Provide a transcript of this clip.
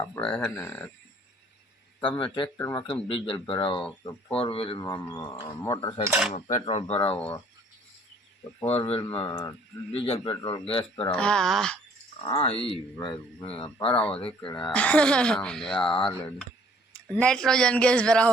આપણે હે ને, તમે ટ્રેક્ટરમાં કેમ ડીઝલ ભરાવો કે ફોર વ્હીલમાં, મોટરસાઇકલમાં પેટ્રોલ ભરાવો, તો ફોર વ્હીલમાં diesel, petrol, gas ભરાવો? હા. હા, એ ભાઈ ભરાવો નીકળે આ હાલે. નાઇટ્રોજન ગેસ ભરાવો.